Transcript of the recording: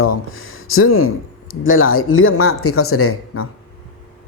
อง ซึ่งหลายๆ เรื่องมากที่เขาแสดงเนาะ